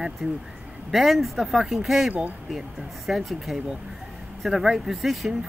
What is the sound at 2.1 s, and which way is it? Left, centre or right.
Speech, right.